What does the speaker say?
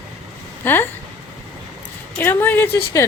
হ্যাঁ, এরম হয়ে গেছিস কেন?